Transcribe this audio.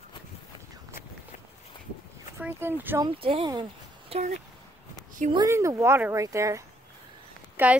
Freaking jumped in. Darn it. He went in the water right there. Guys.